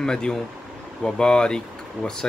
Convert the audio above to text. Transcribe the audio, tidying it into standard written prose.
وبارك وسلم.